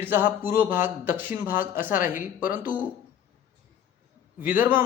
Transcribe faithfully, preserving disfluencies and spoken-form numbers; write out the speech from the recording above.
हा पूर्व भाग, दक्षिण भाग असा राहील, परंतु विदर्भा.